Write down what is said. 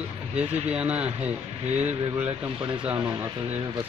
हे जे बियाणं आहे हे वेगवेगळ्या कंपनीचं आणून आता जे.